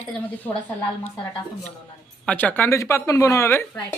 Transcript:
त्याच्यामध्ये थोडासा लाल मसाला टाकून बनवणार आहे. अच्छा, कांद्याची पात पण बनवणार आहे. फ्राय.